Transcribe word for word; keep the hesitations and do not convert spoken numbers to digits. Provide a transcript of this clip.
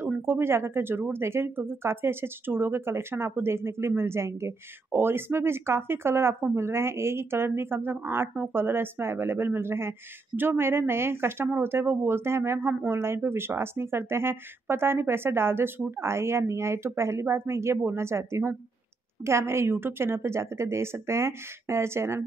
उनको भी जाकर के ज़रूर देखें, क्योंकि काफ़ी अच्छे अच्छे चूड़ों के कलेक्शन आपको देखने के लिए मिल जाएंगे। और इसमें भी काफ़ी कलर आपको मिल रहे हैं, एक ही कलर नहीं, कम से कम आठ नौ कलर इसमें अवेलेबल मिल रहे हैं। जो मेरे नए कस्टमर होते हैं वो बोलते हैं मैम हम ऑनलाइन पे विश्वास नहीं करते हैं, पता नहीं पैसे डाल दे सूट आए या नहीं आए। तो पहली बात मैं ये बोलना चाहती हूँ कि आप मेरे यूट्यूब चैनल पर जाकर के देख सकते हैं, मेरा चैनल।